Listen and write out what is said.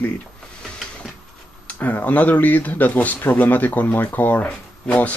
Lead. Another lead that was problematic on my car was